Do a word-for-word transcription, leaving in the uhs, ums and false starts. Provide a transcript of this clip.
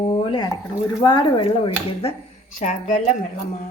പോലെ അരക്കണം. ഒരുപാട് വെള്ളം ഒഴിക്കരുത്, ശകലം വെള്ളം.